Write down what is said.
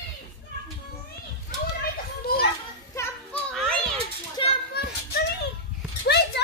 I want to make a s'more. Trampoline! Trampoline! Wait.